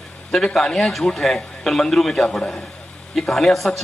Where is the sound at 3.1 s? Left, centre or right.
Centre.